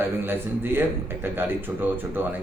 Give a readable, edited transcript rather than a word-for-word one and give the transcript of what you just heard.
Driving licence দিয়ে একটা গাড়ি ছোট ছোট অনেক।